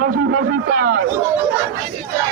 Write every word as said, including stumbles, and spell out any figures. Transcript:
ফাঁসি ফাঁসি চাই।